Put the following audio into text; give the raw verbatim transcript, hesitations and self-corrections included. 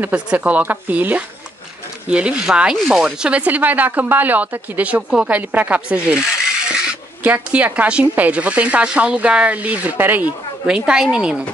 Depois que você coloca a pilha. E ele vai embora. Deixa eu ver se ele vai dar a cambalhota aqui. Deixa eu colocar ele pra cá pra vocês verem. Porque aqui a caixa impede. Eu vou tentar achar um lugar livre. Pera aí. Aguenta aí, menino.